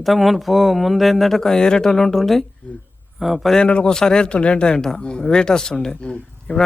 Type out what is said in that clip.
ఇంతకు ముందు ఏంటంటే ఏరేటోళ్ళు ఉంటుండే, 15 రోజులకు ఒకసారి ఏరుతుండే, ఎంట ఎంట వెయిట్ వస్తుండే. ఇప్పుడు.